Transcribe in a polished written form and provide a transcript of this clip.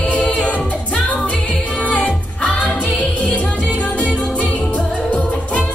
I don't feel it. I need to dig a little deeper. I can't.